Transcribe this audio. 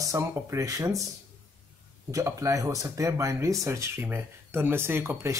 सम operations जो apply हो सकते हैं binary search tree में। तो उनमें से एक ऑपरेशन।